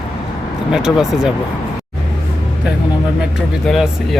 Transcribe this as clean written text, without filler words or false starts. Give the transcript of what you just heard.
তো মেট্রো বাসে যাব। তো এখন আমরা মেট্রোর ভিতরে আছি।